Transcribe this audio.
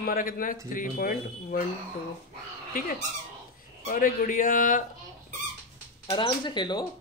हमारा कितना है 3.12, ठीक है। और एक गुड़िया आराम से खेलो।